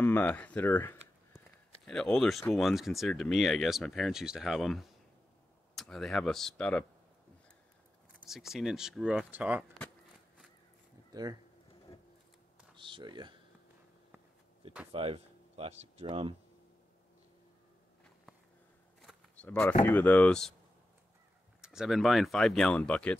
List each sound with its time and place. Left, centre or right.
0.0 s a sound: centre
1.9 s speech: centre
8.3 s speech: centre
11.1 s speech: centre
12.7 s speech: right
14.9 s speech: right
18.9 s a sound: centre
19.8 s speech: centre
21.5 s speech: centre